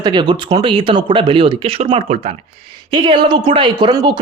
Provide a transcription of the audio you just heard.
ಜೊತೆಗೆ ಗುರುತಿಸ್ಕೊಂಡು ಈತನು ಕೂಡ ಬೆಳೆಯೋದಕ್ಕೆ ಶುರು ಮಾಡ್ಕೊಳ್ತಾನೆ. ಹೀಗೆ ಎಲ್ಲವೂ ಕೂಡ ಈ ಕೊರಂಗು.